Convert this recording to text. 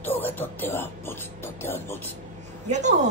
動画撮ってはボツ、撮ってはボツ。やだ。